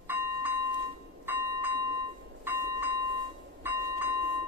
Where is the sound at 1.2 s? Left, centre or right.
Centre.